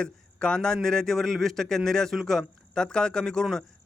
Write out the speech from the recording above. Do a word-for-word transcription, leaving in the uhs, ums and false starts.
कांदा निर्यातीवरील वीस टक्के निर्यात शुल्क तत्काळ कमी करून.